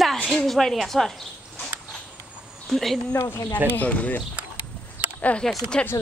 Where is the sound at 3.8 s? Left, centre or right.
Left.